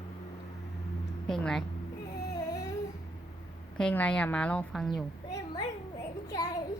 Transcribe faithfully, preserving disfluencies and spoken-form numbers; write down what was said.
เพลงอะไร เพลงอะไรอ่ะมาลองฟังอยู่ ไม่เหมือนกัน